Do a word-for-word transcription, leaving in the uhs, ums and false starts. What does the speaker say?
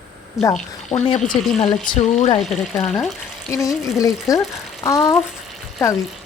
ഇതാ ഉണ്ണിയപ്പ ചട്ടി നല്ല ചൂടായിട്ടെടുക്കുകയാണ്. ഇനി ഇതിലേക്ക് ഹാഫ് തവി.